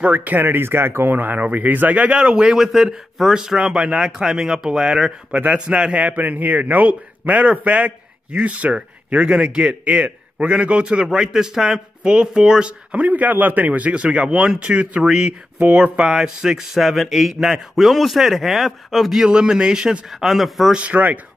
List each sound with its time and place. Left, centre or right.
0.0 s a man's voice: right; by 12.7 s centre
12.9 s speech: right; by 17.4 s centre
17.4 s a man's voice: centre
20.1 s speech: centre
20.7 s speech: right